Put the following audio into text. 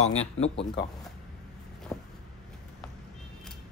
Còn nha, nút vẫn còn.